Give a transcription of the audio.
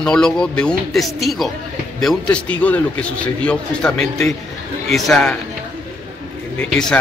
Monólogo de un testigo de lo que sucedió justamente esa